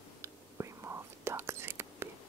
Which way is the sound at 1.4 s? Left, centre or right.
Right.